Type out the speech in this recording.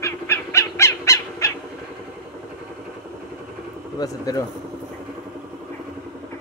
¿Qué pasa, Tero?